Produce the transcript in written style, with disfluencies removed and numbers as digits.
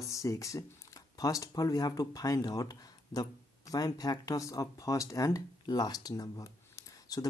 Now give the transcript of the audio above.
6. First of all, we have to find out the prime factors of first and last number. So the